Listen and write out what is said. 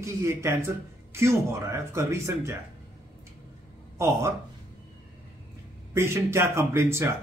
कि ये कैंसर क्यों हो रहा है, उसका रीजन क्या है और पेशेंट क्या कंप्लेंट से आता है।